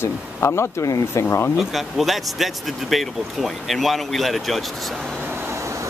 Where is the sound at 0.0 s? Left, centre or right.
Left.